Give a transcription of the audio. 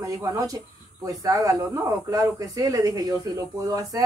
Me dijo anoche, pues hágalo. No, claro que sí, le dije, yo sí lo puedo hacer.